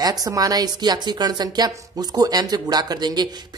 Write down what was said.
X माना है इसकी ऑक्सीकरण संख्या, उसको M से गुणा कर देंगे।